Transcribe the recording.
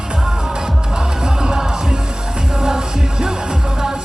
Talk about you, think about you.